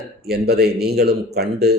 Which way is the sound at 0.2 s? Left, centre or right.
Right.